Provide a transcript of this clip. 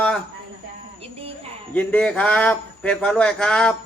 ยินดีค่ะ ยินดีครับ เพชรพารวยครับ